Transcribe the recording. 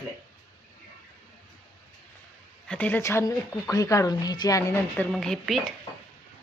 आता ह्याला छान उकळी काढून घ्यायची आणि नंतर मग हे पीठ.